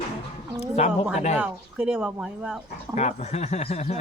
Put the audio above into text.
36 ก็ได้ คือเรียกว่าหมอยว่า ครับ